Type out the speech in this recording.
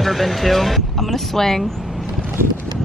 Ever been to. I'm gonna swing.